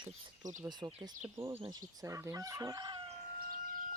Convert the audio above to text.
Тут високе стебло, значить, це один сорт.